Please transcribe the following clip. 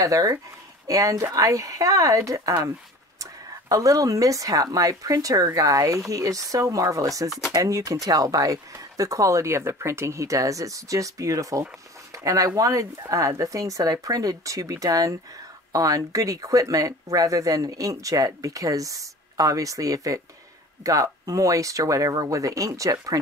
And I had a little mishap. My printer guy, he is so marvelous, and you can tell by the quality of the printing he does. It's just beautiful. And I wanted the things that I printed to be done on good equipment rather than an inkjet, because obviously if it got moist or whatever with an inkjet